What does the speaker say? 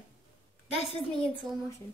This is me in slow motion.